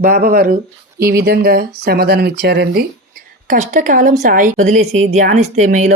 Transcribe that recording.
బాబావారు ఈ విధంగా సమాధానం ఇచ్చారండి. కష్టకాలం సాయి వదిలేసి ధ్యానిస్తే మేలు.